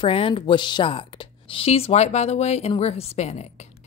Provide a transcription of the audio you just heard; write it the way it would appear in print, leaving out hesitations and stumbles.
Friend was shocked. She's white, by the way, and we're Hispanic.